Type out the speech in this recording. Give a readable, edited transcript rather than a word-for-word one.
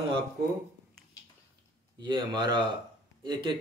आपको ये हमारा एक एक।